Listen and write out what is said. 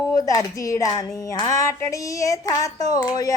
દરજીડાની હાટડીએ થાતો.